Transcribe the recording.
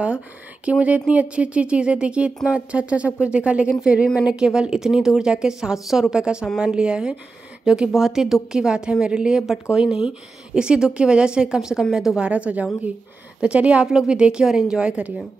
कि मुझे इतनी अच्छी अच्छी चीज़ें दिखी, इतना अच्छा अच्छा सब कुछ दिखा, लेकिन फिर भी मैंने केवल इतनी दूर जाके 700 रुपये का सामान लिया है, जो कि बहुत ही दुख की बात है मेरे लिए। बट कोई नहीं, इसी दुख की वजह से कम से कम मैं दोबारा तो जाऊंगी। तो चलिए आप लोग भी देखिए और एंजॉय करिए।